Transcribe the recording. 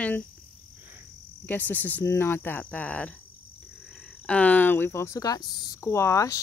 I guess this is not that bad. We've also got squash.